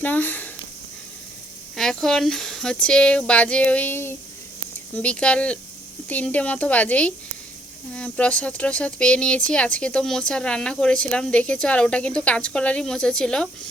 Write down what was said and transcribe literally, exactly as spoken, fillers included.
না, এখন হচ্ছে বাজে ওই বিকাল তিনটে মতো বাজেই। প্রসাদ টসাদ পেয়ে নিয়েছি। আজকে তো মোচার রান্না করেছিলাম, দেখেছো? আর ওটা কিন্তু কাঁচকলারই মোচা ছিল।